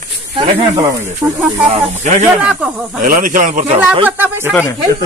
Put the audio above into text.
खेला खेला तँलाई मैले। खेला खेलाउनुपर्छ।